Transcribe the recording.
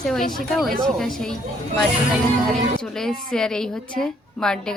ঐশিকা সেই বার্থডে গার্লের ধারে চলে এসছে। আর এই হচ্ছে বার্থডে।